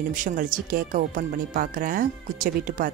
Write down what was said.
நிமிஷம் கழித்து கேக்கை ஓப்பன் பண்ணி பார்க்குறேன். குச்சை விட்டு.